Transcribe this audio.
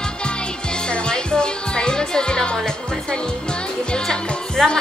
Assalamualaikum, saya Nur Sazila Maulad Muhammad Sani ingin mengucapkan selamat